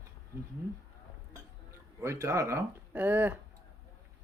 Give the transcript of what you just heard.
Like that, huh? เออ